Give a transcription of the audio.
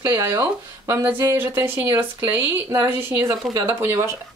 Rozklejają. Mam nadzieję, że ten się nie rozklei. Na razie się nie zapowiada, ponieważ